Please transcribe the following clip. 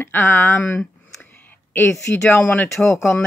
If you don't want to talk on